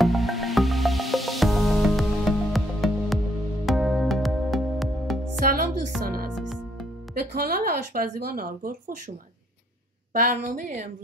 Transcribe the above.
سلام دوستان عزیز، به کانال آشپزی با نارگل خوش اومدید. برنامه امروز.